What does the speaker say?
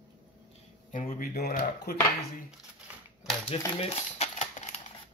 And we'll be doing our quick and easy Jiffy Mix.